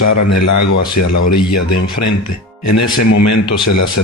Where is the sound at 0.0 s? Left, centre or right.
Left.